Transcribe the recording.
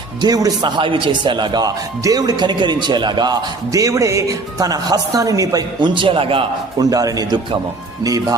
దేవుడు సహాయం చేసేలాగా, దేవుడు కనికరించేలాగా, దేవుడే తన హస్తాన్ని నీపై ఉంచేలాగా ఉండాలని దుఃఖము. నీ.